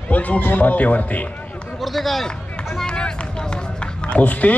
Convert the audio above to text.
पाठीवरती कुस्ती.